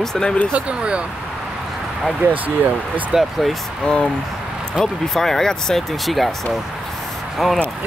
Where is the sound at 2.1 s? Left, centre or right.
Right.